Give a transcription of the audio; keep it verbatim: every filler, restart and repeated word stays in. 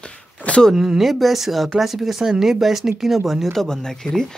So naive Bayes classification naive Bayes नै किन भन्यो त भन्दाखेरि।